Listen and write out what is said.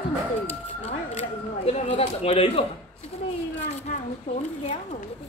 Mà tìm nói lại người. Thế là nó ra tận ngoài đấy rồi. Cứ đi lang thang nó trốn cái đéo rồi.